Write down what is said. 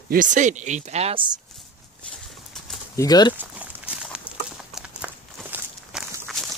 You're saying ape ass? You good?